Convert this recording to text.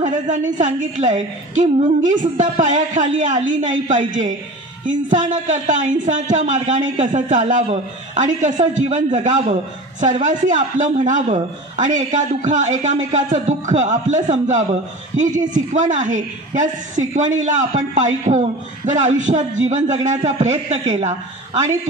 महाराजांनी सांगितलंय की मुंगी सुद्धा पायाखाली आली नाही पाहिजे. हिंसा न करता अहिंसाच्या मार्गाने कसं चालावं आणि कसं जीवन जगावं, सर्वांसी आपलं म्हणावं आणि एकामेकाचं दुःख आपलं समजावं, ही जी शिकवण आहे या शिकवणीला आपण पायीक होऊन जर आयुष्यात जीवन जगण्याचा प्रयत्न केला आणि.